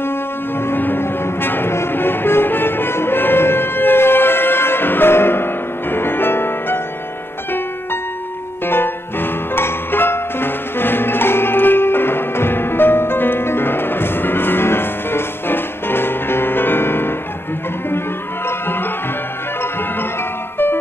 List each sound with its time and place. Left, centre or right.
0.6 s music: left
8.6 s music: left